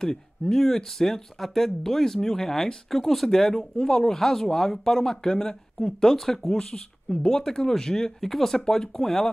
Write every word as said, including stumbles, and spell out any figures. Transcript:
Entre mil e oitocentos até dois mil reais, que eu considero um valor razoável para uma câmera com tantos recursos, com boa tecnologia e que você pode com ela